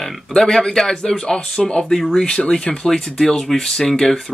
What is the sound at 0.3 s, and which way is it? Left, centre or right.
Speech, centre.